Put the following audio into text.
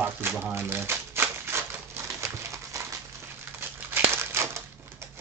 Boxes behind there.